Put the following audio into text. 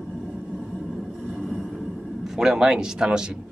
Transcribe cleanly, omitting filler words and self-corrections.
俺は毎日楽しい。